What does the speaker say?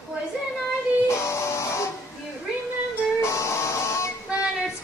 Poison ivy, you remember Leonard.